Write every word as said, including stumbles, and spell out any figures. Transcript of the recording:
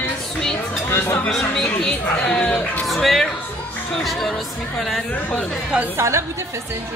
Sweet or someone make it uh, swear ترش درست می‌کنن. تا سالا بوده فسنجون.